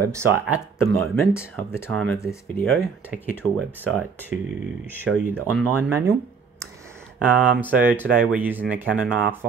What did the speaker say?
Website at the moment of the time of this video. Take you to a website to show you the online manual. So today we're using the Canon R5.